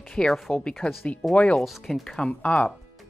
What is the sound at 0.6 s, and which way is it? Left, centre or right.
Speech, centre.